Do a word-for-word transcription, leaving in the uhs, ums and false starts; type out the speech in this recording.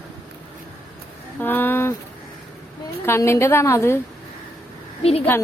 ആ, കണ്ണിന്റെതാണോ അത്?